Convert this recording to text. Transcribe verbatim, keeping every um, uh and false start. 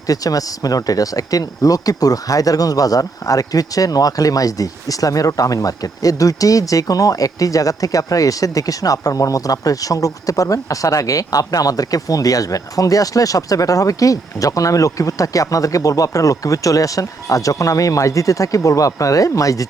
একটি হচ্ছে মেসার্স মিলন ট্রেডার্স, একটি লক্ষ্মীপুর হায়দারগঞ্জ বাজার, আর একটি হচ্ছে নোয়াখালী মাইজদি ইসলামিয়া রোড আমিন মার্কেট। এই দুইটি যে কোনো একটি জায়গা থেকে আপনারা এসে দেখে শুনে আপনার মন মতন আপনি সংগ্রহ করতে পারবেন। আসার আগে আপনি আমাদেরকে ফোন দিয়ে আসবেন। ফোন দিয়ে আসলে সবচেয়ে বেটার হবে কি, যখন আমি লক্ষ্মীপুর থাকি আপনাদেরকে বলবো আপনারা লক্ষ্মীপুর চলে আসেন, আর যখন আমি মাইজদিতে থাকি বলবো আপনারা মাইজদি।